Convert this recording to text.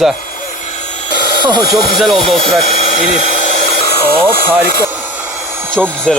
Oh, çok güzel oldu oturak Elif. Hop, harika. Çok güzel.